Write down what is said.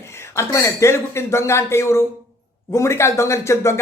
అర్థమైన తేలుగుట్టిన దొంగ అంటే ఎవరు? గుమ్మడికాయలు దొంగలిచ్చిన దొంగ.